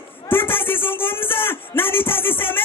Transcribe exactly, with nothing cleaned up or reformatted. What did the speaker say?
Tutazizungumza na nitazisemea.